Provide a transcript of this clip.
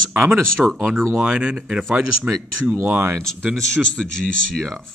I'm going to start underlining, and if I just make two lines, then it's just the GCF.